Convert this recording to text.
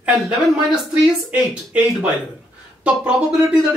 And 11 minus 3 is 8, 8 by 11. The probability that